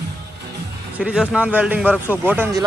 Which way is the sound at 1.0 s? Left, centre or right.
Centre.